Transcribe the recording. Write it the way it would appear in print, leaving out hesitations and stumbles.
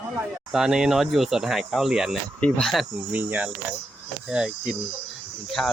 ตอนนี้โน้ตอยู่สวนอาหารเก้าเหรียญนะที่บ้านมีงานเลี้ยงใช่กินข้าว